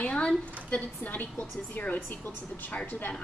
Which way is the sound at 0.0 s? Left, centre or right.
Left.